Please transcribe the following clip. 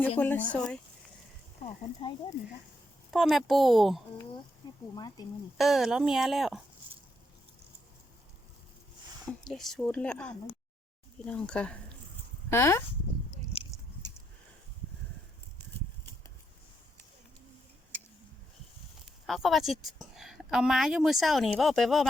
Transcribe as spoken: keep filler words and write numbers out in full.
อยู่คนละซอย พ่อคนไทยเด้อนี่ละ พ่อแม่ปู่ เออแม่ปู่มาเต็มมือนี่ เออ แล้วเมียแล้วได้ศูนย์แล้ว บ้านเรา พี่น้องค่ะ ฮะเขาก็ว่าสิเอามาอยู่มือเศร้านี่เว่าไปเว่า